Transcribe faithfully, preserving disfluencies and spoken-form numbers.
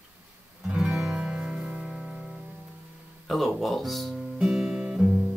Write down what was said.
Hello, walls.